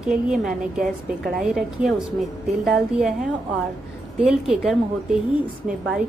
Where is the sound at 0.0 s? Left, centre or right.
Centre.